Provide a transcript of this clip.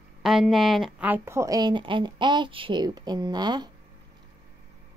And then I put in an air tube in there.